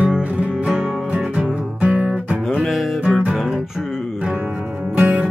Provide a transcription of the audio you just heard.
No, never come true.